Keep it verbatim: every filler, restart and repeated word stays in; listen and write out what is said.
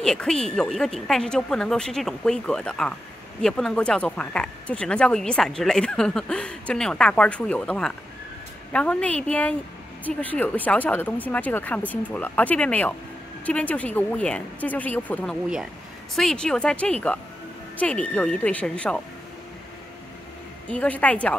也可以有一个顶，但是就不能够是这种规格的啊，也不能够叫做华盖，就只能叫个雨伞之类的，就那种大官出游的话。然后那边这个是有个小小的东西吗？这个看不清楚了。哦，这边没有，这边就是一个屋檐，这就是一个普通的屋檐。所以只有在这个这里有一对神兽，一个是带角。